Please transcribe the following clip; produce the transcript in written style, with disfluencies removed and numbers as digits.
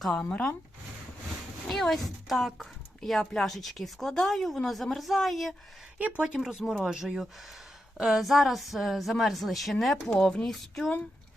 Камера. І ось так я пляшечки складаю, воно замерзає і потім розморожую. Зараз замерзли ще не повністю.